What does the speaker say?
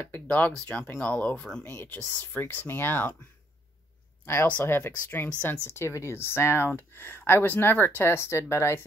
Big dogs jumping all over me. It just freaks me out. I also have extreme sensitivity to sound. I was never tested, but I